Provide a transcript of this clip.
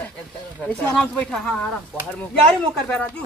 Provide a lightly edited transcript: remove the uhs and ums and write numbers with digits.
ऐसे आराम से बैठा, हाँ, आराम से। बाहर मुँह यार, मुँह कर बे राजू।